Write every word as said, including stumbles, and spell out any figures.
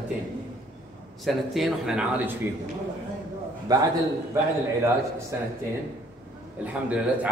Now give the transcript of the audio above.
سنتين وإحنا نعالج فيهم. بعد بعد العلاج السنتين الحمد لله.